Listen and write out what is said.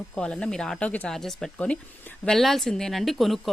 కొనుక్కోవాలన్నా మీరు ఆటోకి ఛార్జెస్ పెట్టుకొని వెళ్ళాల్సిందేనండి.